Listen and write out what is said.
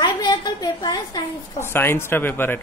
भाई मेरा कल पेपर है साइंस का। साइंस का पेपर है।